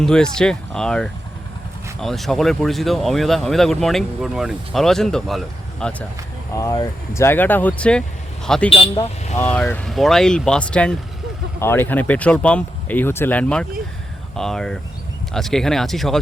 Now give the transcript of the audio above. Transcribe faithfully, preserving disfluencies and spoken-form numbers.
বন্ধু এসছে আর আমাদের সকলের পরিচিত অমিয়দা। অমিয়দা, good morning. Good morning. ভালো আছেন তো? ভালো। আচ্ছা, আর জায়গাটা হচ্ছে হাতিকান্দা আর বড়াইল বাস স্ট্যান্ড, আর এখানে পেট্রোল পাম্প, এই হচ্ছে ল্যান্ডমার্ক। আর আজকে এখানে আছি সকাল।